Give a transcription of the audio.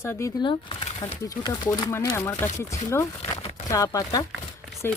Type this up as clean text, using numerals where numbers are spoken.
দিয়ে দিলাম। আর কিছুটা পরিমাণে আমার কাছে ছিল চা পাতা, সেই